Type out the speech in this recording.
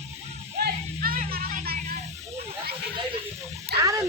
আরে।